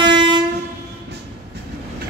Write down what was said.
(no speech)